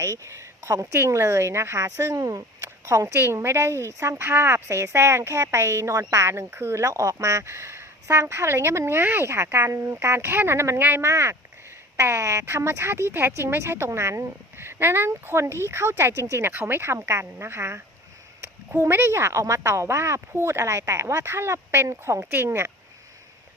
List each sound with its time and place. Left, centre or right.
0.0 s speech: right
3.2 s speech: right
11.0 s speech: right
18.8 s speech: right
22.2 s speech: right